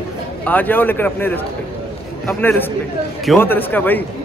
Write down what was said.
आ जाओ लेकिन अपने रिस्क पे, अपने रिस्क पे। क्यों? बहुत रिस्क है भाई।